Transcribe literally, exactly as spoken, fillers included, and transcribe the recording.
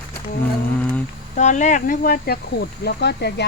อืม ตอนแรกนึกว่าจะขุดแล้วก็จะย้